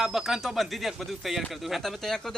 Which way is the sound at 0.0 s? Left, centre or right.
Centre.